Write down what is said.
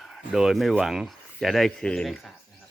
โดยไม่หวังจะได้คืน ไม่ขาดนะครับ